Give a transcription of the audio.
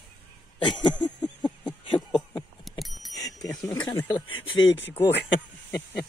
Pensa numa canela feia que ficou, cara.